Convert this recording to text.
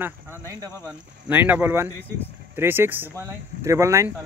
ಅಣ್ಣ, 911. 911. 36. 36. 999. 999.